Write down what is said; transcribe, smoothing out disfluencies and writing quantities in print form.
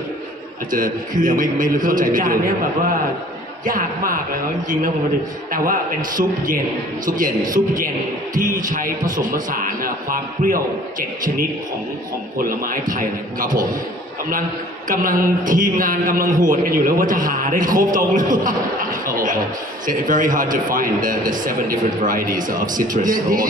อาจจะยังไม่รู้เข้าใจ คือจานเนี้ยแบบว่ายากมากเลยครับจริงๆแล้วผมแต่ว่าเป็นซุปเย็น ซุปเย็น ซุปเย็นที่ใช้ผสมผสานอะความเปรี้ยวเจ็ดชนิดของผลไม้ไทยเลย ครับผม กำลังทีมงานกำลังหวดกันอยู่แล้วว่าจะหาได้ครบตรงหรือเปล่า Oh, so very hard to find the seven different varieties of citrus or